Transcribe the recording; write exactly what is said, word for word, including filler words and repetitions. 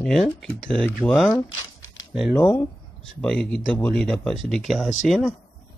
Ya, kita jual lelong supaya kita boleh dapat sedikit hasil lah.